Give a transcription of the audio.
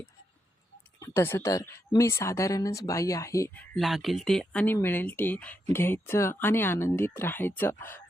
तसं तर मी साधारणच बाई आहे. लागेल ते आणि मिळेल ते घ्यायचं आणि आनंदित राहायचं.